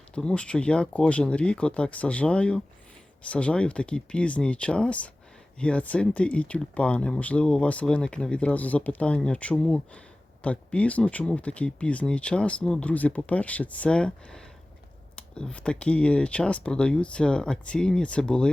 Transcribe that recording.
Тому що я кожен рік отак сажаю в такий пізній час гіацинти і тюльпани. Можливо, у вас виникне відразу запитання, чому так пізно, чому в такий пізній час. Ну, друзі, по-перше, це в такий час продаються акційні цибулини.